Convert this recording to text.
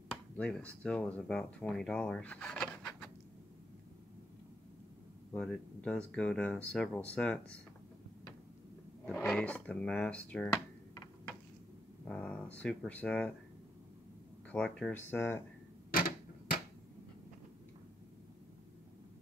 I believe it still was about $20. But it does go to several sets. The base, the master, super set, collector's set.